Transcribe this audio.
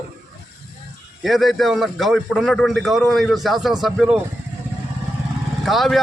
ఏదైతే ఉన్న ఇప్పుడున్నటువంటి గౌరవనీయులు శాసనసభ్యులు కావ్య.